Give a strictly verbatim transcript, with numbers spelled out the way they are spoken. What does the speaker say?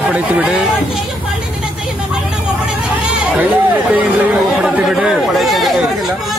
ஒப்படைத்துவிடு. பள்ளி நிலத்தையும் எங்களிடம் ஒப்படைத்துவிடு. பள்ளி நிலத்தை எங்களிடம் ஒப்படைத்துவிடு.